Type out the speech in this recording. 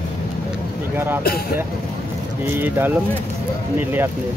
300 ya. Di dalam ini lihat nih.